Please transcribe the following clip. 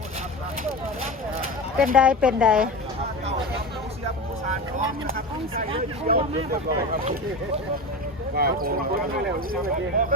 เป็นใดเป็นใด ว่า